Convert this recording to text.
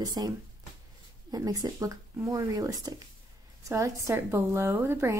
The same. It makes it look more realistic. So I like to start below the branch.